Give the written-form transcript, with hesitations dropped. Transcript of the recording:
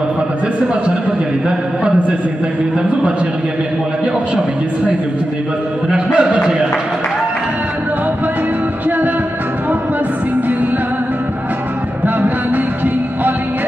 Fotosessiya barchani birgalikda fotosessiyaga taklif etamiz. Barcha yig'ilgan mehmonlarga oqshomingiz xayrli o'tsin deymiz. Rahmat barchaga. Opa ukalar, opa singillar, davrani keng oling.